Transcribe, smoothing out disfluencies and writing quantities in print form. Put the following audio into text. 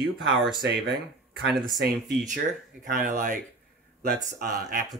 Power saving, kind of the same feature. It kind of like lets